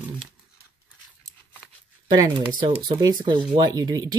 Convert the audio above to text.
But anyway, so basically what you do, do